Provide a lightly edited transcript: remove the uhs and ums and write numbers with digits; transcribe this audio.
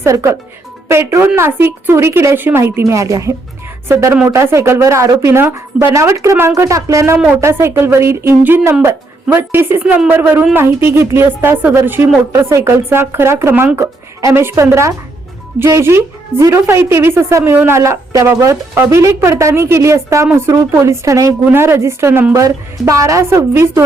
Circle, petrol, Nashik चोरी केल्याची माहिती मिळाली आहे. सदर मोटारसायकलवर आरोपीनं बनावट क्रमांक टाकल्यानं मोटारसायकलवरील इंजिन नंबर व चेसिस नंबरवरून माहिती घेतली असता सदरची मोटरसायकलचा खरा क्रमांक MH 15 JG 0523 असा मिळून आला. त्याबाबत अभिलेख पडताळणी केली असता म्हसरूळ पोलीस ठाणे गुन्हा रजिस्टर नंबर 1226.